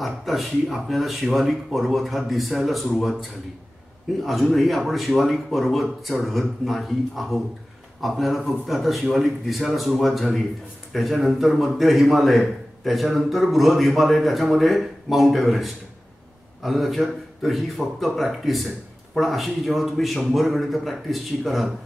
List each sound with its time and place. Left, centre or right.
0.0 s a man's voice: centre